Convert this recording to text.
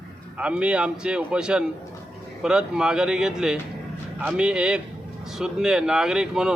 आम्ही आमचे उपोषण परत माघारी घेतले. आम्ही एक सुज्ञ नागरिक म्हणून.